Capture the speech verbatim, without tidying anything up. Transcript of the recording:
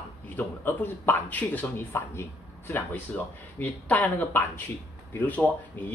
移动的，而不是板去的时候你反应，是两回事哦。你带那个板去，比如说你。